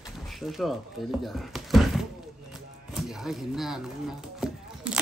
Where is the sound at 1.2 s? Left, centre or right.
Centre.